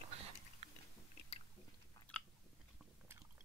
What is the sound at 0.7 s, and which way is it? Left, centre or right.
Biting, left.